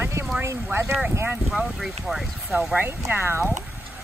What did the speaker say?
Monday morning weather and road report. So right now,